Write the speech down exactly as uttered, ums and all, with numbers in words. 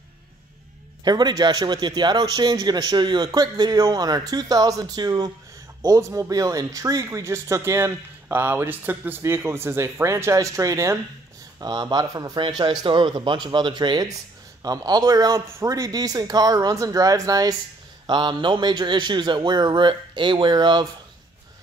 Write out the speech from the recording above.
Hey everybody, Josh here with you at the Auto Exchange. Going to show you a quick video on our two thousand two Oldsmobile Intrigue we just took in. Uh, we just took this vehicle. This is a franchise trade-in. Uh, bought it from a franchise store with a bunch of other trades. Um, all the way around, pretty decent car, runs and drives nice. Um, no major issues that we're aware of.